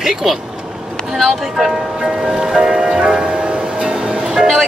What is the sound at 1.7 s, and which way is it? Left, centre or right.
Speech, right.